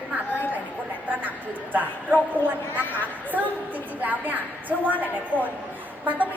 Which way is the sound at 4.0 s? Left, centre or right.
Right.